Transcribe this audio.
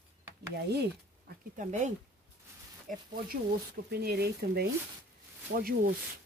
E aí, aqui também é pó de osso, que eu peneirei também. Pó de osso.